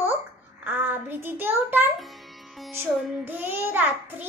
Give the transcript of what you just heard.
আবৃত্তিতেও টান। সন্ধে রাত্রি।